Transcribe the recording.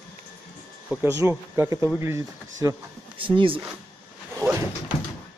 Покажу, как это выглядит все снизу. Вот.